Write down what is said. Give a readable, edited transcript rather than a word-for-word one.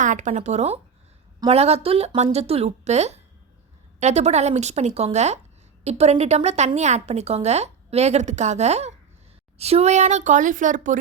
Add பண்ண போகிறோம். மிளகாத்தூள், மஞ்சத்தூள், உப்பு எல்லாத்தையும் போட்டு நல்லா மிக்ஸ் பண்ணிக்கோங்க. இப்போ 2 டம்ளர் தண்ணி ஆட் பண்ணிக்கோங்க வேகிறதுக்காக. சுவையான காலிஃப்ளவர் பொரி.